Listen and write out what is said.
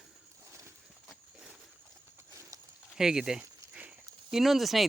ಹೇಗಿದೆ? ಇನ್ನೊಂದು ಸ್ನೇಹಿತರೆ.